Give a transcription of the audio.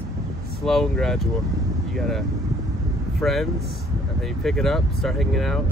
Slow and gradual. You gotta friends, and then you pick it up, start hanging out.